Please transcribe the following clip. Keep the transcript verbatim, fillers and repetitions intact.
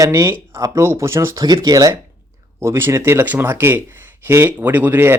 यांनी आपलं उपोषण स्थगित केलं आहे. ओबीसी नेते लक्ष्मण हाके हे वडीगोद्री या.